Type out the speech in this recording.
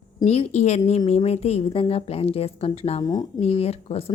New ఇయర్ని మేమైతే ఈ విధంగా ప్లాన్ చేసుకుంటున్నాము న్యూ ఇయర్ కోసం.